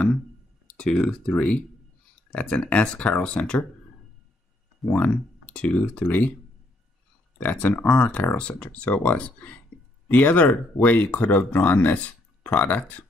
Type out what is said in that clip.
1, 2, 3. That's an S chiral center. 1, 2, 3. That's an R chiral center. So it was. The other way you could have drawn this product